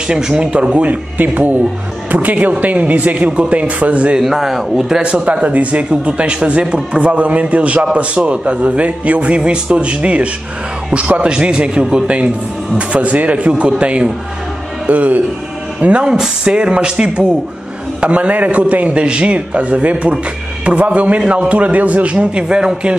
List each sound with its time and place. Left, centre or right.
0.1 s a man's voice: centre
4.2 s a man's voice: centre; by 14.1 s right
14.9 s speech: right
15.8 s a man's voice: right